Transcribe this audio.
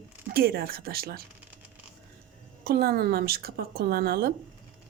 Geri arkadaşlar. Kullanılmamış kapak kullanalım.